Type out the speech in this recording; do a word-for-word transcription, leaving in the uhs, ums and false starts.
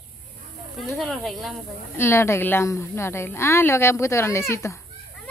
Si no se lo arreglamos ahí. Lo arreglamos, lo arreglamos. Ah, le va a quedar un poquito grandecito.